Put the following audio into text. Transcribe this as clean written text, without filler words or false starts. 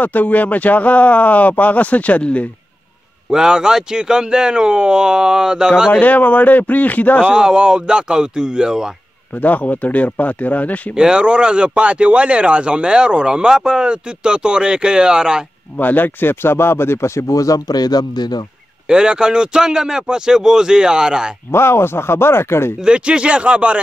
ته ووایم چې هغه په هغه څه چل دی؟ و هغه چې کوم دی نو دغه کبډې مبډې پرېښي داسې. او دقه ورته ووایه. نو دا خو ورته ډېر پاتې را نه شي. وروره زه پاتې ولې راځم؟ وروره ما په توت ته تورې کوې یاره. ملک صاحب سبا به دې پسې بوځم، پرېږدم دې نه. لکه نو څنګه مې پسې بوځې یاره؟ ما ورسره خبره کړې. د چی شي خبره؟